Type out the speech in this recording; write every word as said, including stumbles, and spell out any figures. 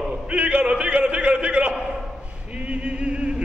Figaro, Figaro, Figaro, Figaro.